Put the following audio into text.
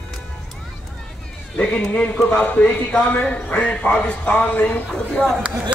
लेकिन ये इनको बात तो एक ही काम है, पाकिस्तान नहीं कर दिया।